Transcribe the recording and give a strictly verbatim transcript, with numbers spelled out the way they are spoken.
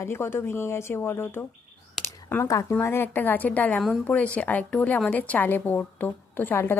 ডালই কত ভেঙে গেছে বলো তো। আমার কাকিমাদের একটা গাছের ডাল এমন পড়েছে, আর একটু হলে আমাদের চালে পড়তো, তো চালটা।